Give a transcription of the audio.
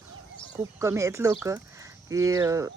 खूप कमी आहेत लोक की.